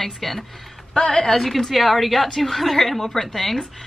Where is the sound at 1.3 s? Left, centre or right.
Centre.